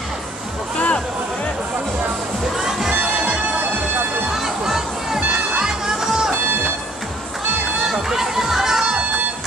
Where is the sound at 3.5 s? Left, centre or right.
Right.